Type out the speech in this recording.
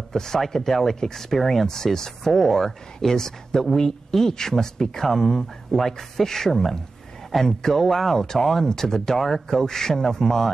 The psychedelic experience is for is that we each must become like fishermen and go out onto the dark ocean of mind.